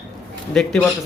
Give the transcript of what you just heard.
দেখতে পারতেছেন।